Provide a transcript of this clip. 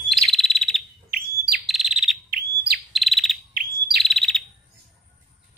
(no speech)